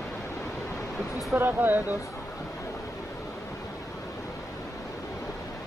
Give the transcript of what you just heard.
कुछ इस तरह का है दोस्त।